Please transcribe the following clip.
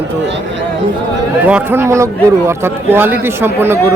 কিন্তু গঠনমূলক গরু অর্থাৎ কোয়ালিটি সম্পন্ন গরু।